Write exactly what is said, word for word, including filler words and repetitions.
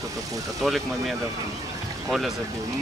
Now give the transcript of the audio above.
Какую-то. Толик Мамедов, Коля забил.